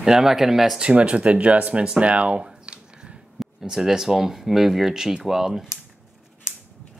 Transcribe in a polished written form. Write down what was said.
And I'm not going to mess too much with the adjustments now. And so this will move your cheek weld.